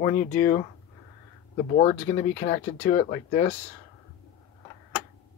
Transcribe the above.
When you do, the board's going to be connected to it like this.